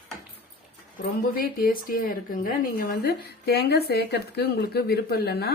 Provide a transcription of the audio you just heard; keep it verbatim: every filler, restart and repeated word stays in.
ரொம்பவே டேஸ்டியாக இருக்குங்க. நீங்கள் வந்து தேங்காய் சேர்க்கறதுக்கு உங்களுக்கு விருப்பம் இல்லைன்னா.